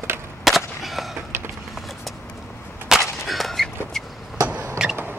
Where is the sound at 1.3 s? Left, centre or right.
Right.